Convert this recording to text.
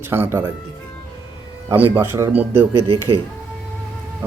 ছানাটার একদিকে। আমি বাসাটার মধ্যে ওকে রেখে।